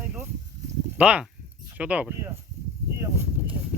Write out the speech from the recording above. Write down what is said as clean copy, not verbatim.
Йдуть? Да, все добре. Є, є, є.